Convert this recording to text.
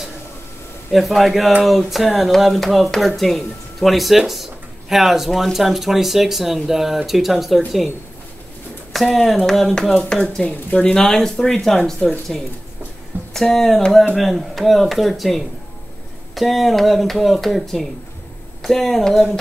If I go 10, 11, 12, 13, 26 has 1 times 26 and 2 times 13. 10, 11, 12, 13. 39 is 3 times 13. 10, 11, 12, 13. 10, 11, 12, 13. 10, 11,